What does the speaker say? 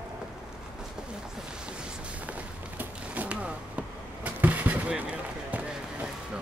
It looks like this is like Ah. Wait, we don't put it there, do we? No.